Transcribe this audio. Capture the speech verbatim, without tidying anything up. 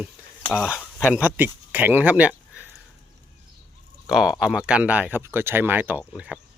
เอ่อแผ่นพลาสติกแข็งนะครับเนี่ย ก็เอามากั้นได้ครับก็ใช้ไม้ตอกนะครับ